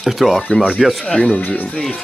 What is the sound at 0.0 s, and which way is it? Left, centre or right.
Speech, centre.